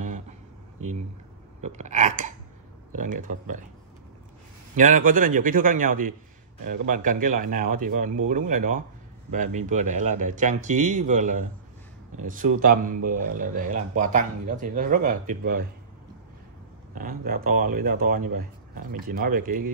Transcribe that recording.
Nhìn rất là ác, rất là nghệ thuật vậy. Nhớ là có rất là nhiều kích thước khác nhau thì các bạn cần cái loại nào thì các bạn mua đúng loại đó. Và mình vừa để là để trang trí, vừa là sưu tầm, vừa là để làm quà tặng gì đó thì nó rất là tuyệt vời. Đó, dao to, lưỡi dao to như vậy. Đó, mình chỉ nói về cái.